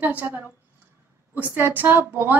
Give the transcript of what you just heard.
खर्चा करो, उससे अच्छा बहुत।